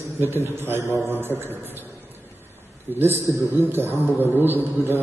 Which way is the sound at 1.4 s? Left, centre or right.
Right.